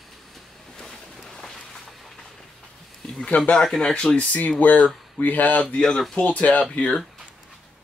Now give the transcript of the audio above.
You can come back and actually see where we have the other pull tab here.